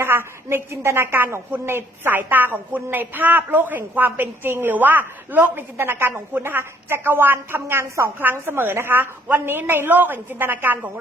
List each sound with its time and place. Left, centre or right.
0.0 s a woman's voice: right